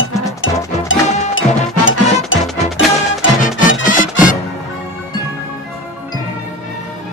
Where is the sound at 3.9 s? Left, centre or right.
Left.